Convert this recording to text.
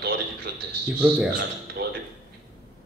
De protestos. De protesto. Cartório.